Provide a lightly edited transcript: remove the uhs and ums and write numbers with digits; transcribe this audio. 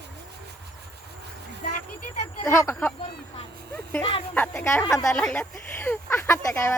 हो का, हो. आता काय बांधायला लागल्यात, आता काय.